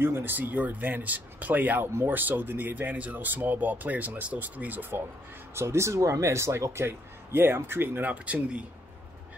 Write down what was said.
You're going to see your advantage play out more so than the advantage of those small ball players unless those threes are falling. So this is where I'm at. It's like, okay, yeah, I'm creating an opportunity.